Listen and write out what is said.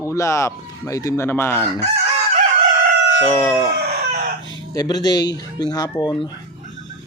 Ulap, maitim na naman. So, everyday, tuwing hapon,